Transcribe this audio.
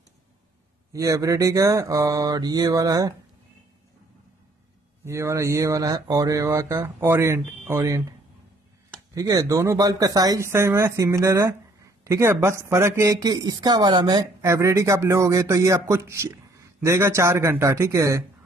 ये एवरेडी का है और ये वाला है, ये वाला है ओरेवा का, ओरिएंट, ठीक है। दोनों बल्ब का साइज सेम है, सिमिलर है, ठीक है। बस फर्क ये है कि इसका वाला में एवरेडी का आप लोगे तो ये आपको देगा 4 घंटा, ठीक है।